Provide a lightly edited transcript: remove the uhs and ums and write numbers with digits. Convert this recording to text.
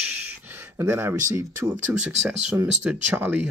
And then I received 2 of 2 success from Mr. Charlie.